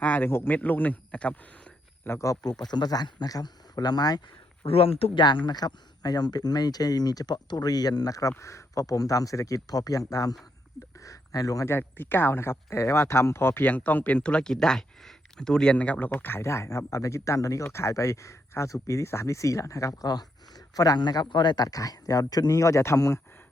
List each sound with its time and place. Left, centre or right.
0.0 s a sound: left
0.3 s a man's voice: left
0.5 s speech: left
2.0 s speech: left
5.1 s speech: left
5.5 s speech: left
11.6 s speech: left
16.4 s speech: left